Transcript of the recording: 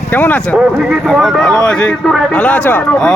কেমন আছো? ভালো আছি। ভালো আছো?